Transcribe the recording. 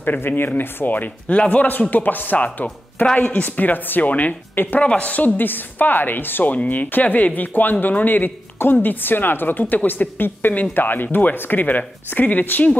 Per venirne fuori. Lavora sul tuo passato, trai ispirazione e prova a soddisfare i sogni che avevi quando non eri condizionato da tutte queste pippe mentali. 2. Scrivere. Scrivi le 5